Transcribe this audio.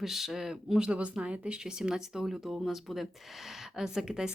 Ви ж, можливо, знаєте, що 17 лютого у нас буде за китайським.